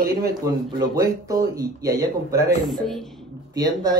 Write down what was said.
Irme con lo puesto y allá comprar en tienda.